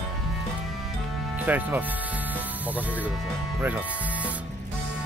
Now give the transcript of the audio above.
期待してます。任せてください。お願いします。